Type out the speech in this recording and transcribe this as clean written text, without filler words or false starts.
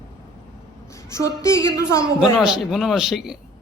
সত্যি কিন্তু শামুক। বনবাসী বনবাসী।